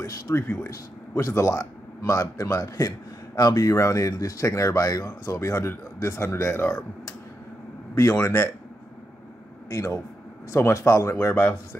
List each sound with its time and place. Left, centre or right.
0.0 s speech: left
8.2 s speech: left
9.7 s speech: left